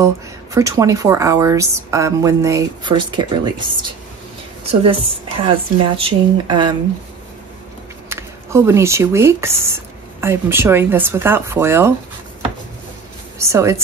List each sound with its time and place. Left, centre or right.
0.0 s speech: centre
8.1 s speech: centre
13.4 s speech: centre